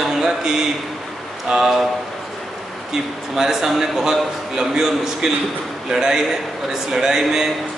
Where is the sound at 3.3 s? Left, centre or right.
Centre.